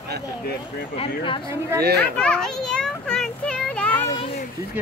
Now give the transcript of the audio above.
Grandpa beer? Yeah. I got a unicorn too, Daddy.